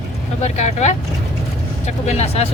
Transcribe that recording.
ખબર કાઢવા ચકુબેનના સાસુ.